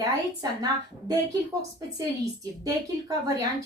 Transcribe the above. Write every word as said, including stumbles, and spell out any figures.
На декількох спеціалістів, декілька варіантів.